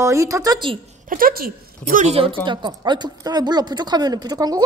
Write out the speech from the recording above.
이 다 짰지? 다 짰지? 이걸 이제 어떻게 할까? 아, 몰라. 부족하면은 부족한 거고.